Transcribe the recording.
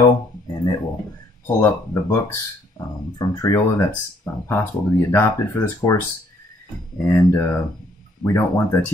And it will pull up the books from Triola that's possible to be adopted for this course. And we don't want the